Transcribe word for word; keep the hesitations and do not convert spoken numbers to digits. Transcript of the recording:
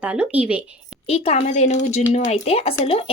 ఇవే. ఈ కామధేనువు జున్ను అయితే అసలు.